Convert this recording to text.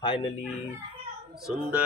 Finally सुंदर.